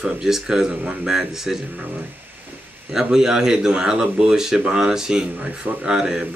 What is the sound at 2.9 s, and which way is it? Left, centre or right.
Speech, centre.